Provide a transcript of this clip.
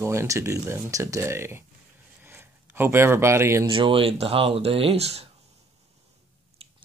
Going to do them today. Hope everybody enjoyed the holidays.